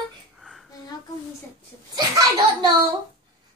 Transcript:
And how come he said I don't know.